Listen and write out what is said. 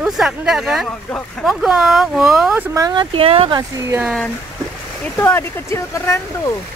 Rusak enggak kan? Mogok. Mogok. Oh, semangat ya, kasihan. Itu adik kecil keren tuh.